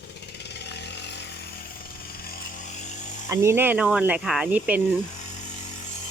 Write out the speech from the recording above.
อันนี้แน่นอนแหละค่ะ อันนี้เป็น